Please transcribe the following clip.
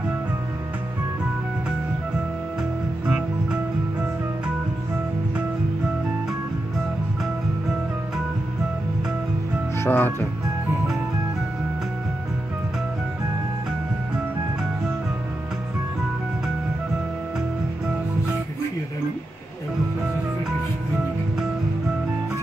Schade. Das ist für 4 Rennen, das ist wirklich wenig.